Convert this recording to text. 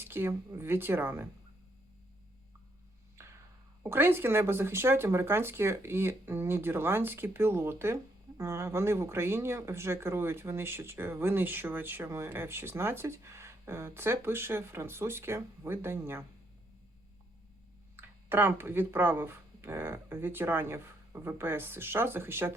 Ветерани. Українське небо захищають американські і нідерландські пілоти. Вони в Україні вже керують винищувачами F-16. Це пише французьке видання. Трамп відправив ветеранів ВПС США захищати.